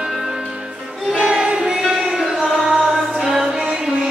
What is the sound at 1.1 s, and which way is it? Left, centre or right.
Choir, centre.